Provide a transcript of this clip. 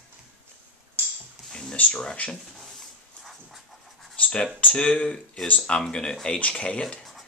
in this direction. Step two is I'm going to HK it.